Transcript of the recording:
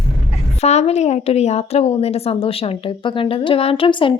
Family ആയിട്ടൊരു യാത്ര പോകുന്നതിന്റെ സന്തോഷമാണ് കേട്ടോ ഇപ്പോൾ കണ്ടത്. ട്രിവാൻഡ്രം.